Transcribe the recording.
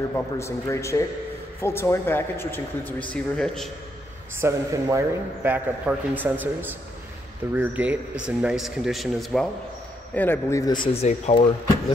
Rear bumper's in great shape. Full towing package, which includes a receiver hitch, 7-pin wiring, backup parking sensors. The rear gate is in nice condition as well. And I believe this is a power lift.